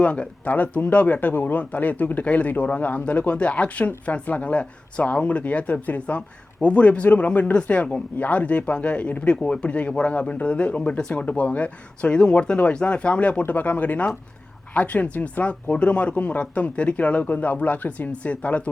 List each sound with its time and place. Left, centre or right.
0.0 s speech: left